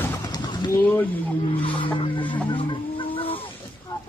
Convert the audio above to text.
Oh, iya.